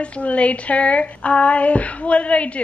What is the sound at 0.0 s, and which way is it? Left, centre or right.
A woman's voice, left.